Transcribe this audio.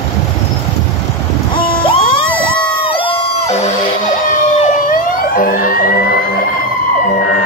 (no speech)